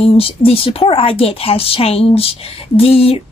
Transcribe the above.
The support I get has changed. The